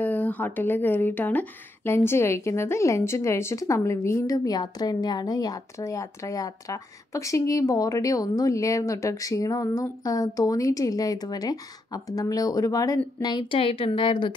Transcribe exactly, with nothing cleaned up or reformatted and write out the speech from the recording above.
ഹോട്ടലിൽ കയറിയിട്ടാണ് ലഞ്ച് കഴിക്കുന്നത്. ലഞ്ചും കഴിച്ചിട്ട് നമ്മൾ വീണ്ടും യാത്ര തന്നെയാണ്. യാത്ര യാത്ര യാത്ര. പക്ഷേ എങ്കിൽ ബോറടി ഒന്നും ഇല്ലായിരുന്നു കേട്ടോ. ക്ഷീണമൊന്നും തോന്നിയിട്ടില്ല ഇതുവരെ. അപ്പം നമ്മൾ ഒരുപാട് നൈറ്റായിട്ടുണ്ടായിരുന്നു.